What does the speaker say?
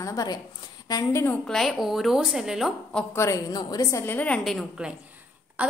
പറയാം. രണ്ട് ന്യൂക്ലിയൈ ഓരോ സെല്ലിലും ഒക്കർ ചെയ്യുന്നു. ഒരു സെല്ലിൽ രണ്ട് ന്യൂക്ലിയൈ. അത്.